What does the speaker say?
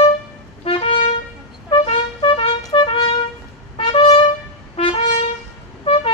(no speech)